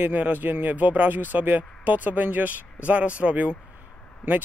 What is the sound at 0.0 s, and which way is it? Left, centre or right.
Speech, right.